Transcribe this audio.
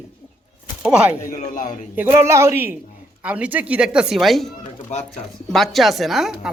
ও ভাই, এগুলো লাহোরি। এগুলো লাহোরি। আর নিচে কি দেখতেছি ভাই? ওটা একটা বাচ্চা আছে। বাচ্চা আছে না?